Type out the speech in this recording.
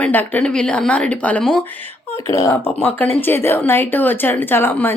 Doctor అండి. వీళ్ళు అన్నారెడ్డిపాలెము. ఇక్కడ పాపం అక్కడి నుంచి అయితే నైట్ వచ్చారంటే చాలా.